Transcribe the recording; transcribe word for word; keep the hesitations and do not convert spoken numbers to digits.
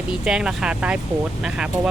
บีแจ้งราคาใต้โพสต์นะคะ เพราะว่า